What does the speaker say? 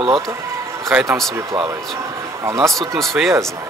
Болото, хай там собі плавають. А у нас тут, ну, своє, знаєте.